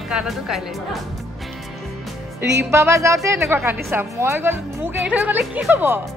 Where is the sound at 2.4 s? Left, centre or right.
Right.